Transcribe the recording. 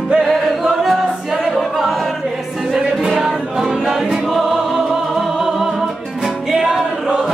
Perdona si al evocarte se me pianta un lagrimón, que al rodar.